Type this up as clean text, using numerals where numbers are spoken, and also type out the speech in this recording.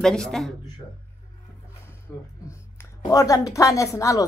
Ben işte. Yağmur düşer. Dur. Oradan bir tanesini al o.